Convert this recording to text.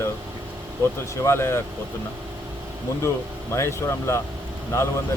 శివాలయాలకు పోతున్నా. ముందు మహేశ్వరంలో 400.